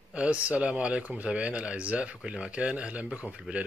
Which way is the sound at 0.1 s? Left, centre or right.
Right.